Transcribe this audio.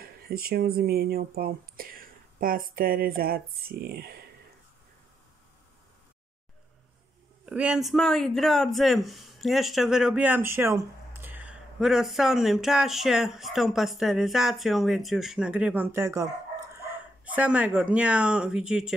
Się zmienią po pasteryzacji. Więc moi drodzy, jeszcze wyrobiłam się w rozsądnym czasie z tą pasteryzacją, więc już nagrywam tego samego dnia. Widzicie,